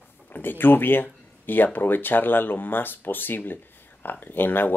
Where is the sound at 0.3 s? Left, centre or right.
Left.